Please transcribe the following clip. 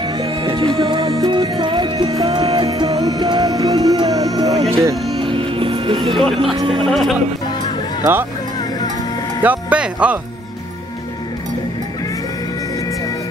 Đó. Yog peb.